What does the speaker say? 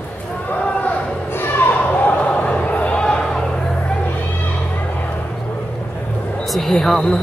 Damn.